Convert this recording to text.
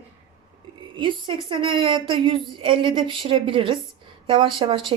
180'e ya da 150'de pişirebiliriz. Yavaş yavaş.